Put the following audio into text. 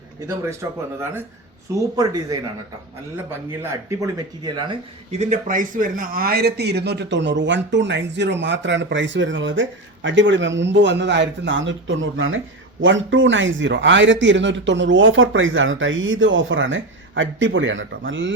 ഇതും റീസ്റ്റോക്ക് വന്നതാണ്. Super design ആണ് കേട്ടോ. നല്ല ഭംഗിയുള്ള അടിപൊളി മെറ്റീരിയൽ ആണ്. ഇതിന്റെ പ്രൈസ് വരുന്ന 1290, 1290 മാത്രമാണ് പ്രൈസ് വരുന്നത്. അടിപൊളി. മുമ്പ് വന്നത് 1490-നാണ്. 1290, 1290 ഓഫർ പ്രൈസ് ആണ് കേട്ടോ. ഇത് ഓഫറാണ്. അടിപൊളിയാണ് കേട്ടോ. നല്ല.